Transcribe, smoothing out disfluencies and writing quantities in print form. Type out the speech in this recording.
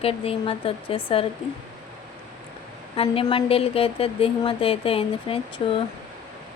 దిగుమతి వచ్చేసరికి అన్ని మండీలకి అయితే దిగుమతి అయితే అయింది ఫ్రెండ్స్.